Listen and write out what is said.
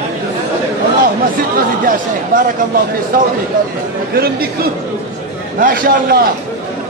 اللهم زد وزد يا شيخ، بارك الله في صوتك. Kırım. ما شاء الله.